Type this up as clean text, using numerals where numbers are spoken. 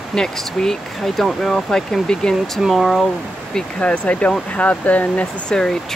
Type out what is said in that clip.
next week. I don't know if I can begin tomorrow because I don't have the necessary